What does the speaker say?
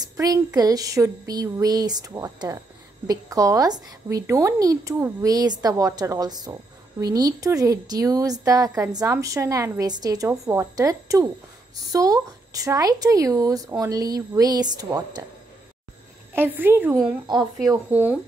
Sprinkle should be waste water because we don't need to waste the water also. We need to reduce the consumption and wastage of water too. So try to use only waste water. Every room of your home